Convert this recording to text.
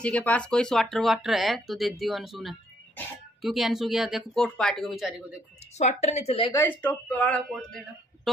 किसी के पास कोई स्वेटर वाटर है तो दे दियो अंशु ने, क्योंकि अंशु की देखो कोट पार्टी को बेचारी को देखो। स्वेटर नहीं चलेगा, इस टॉप वाला कोट देना।